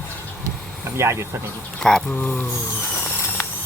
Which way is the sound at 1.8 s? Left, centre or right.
Centre.